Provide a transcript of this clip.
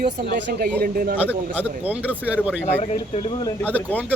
സന്ദേശം കയ്യിലുണ്ട് എന്നാണ്. അത് കോൺഗ്രസ്സുകാർ പറയുന്നത്. അത് കോൺഗ്രസ്.